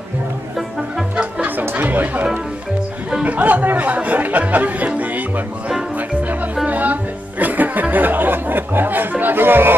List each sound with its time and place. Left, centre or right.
1.1 s music: right
3.3 s chatter: right
6.7 s music: right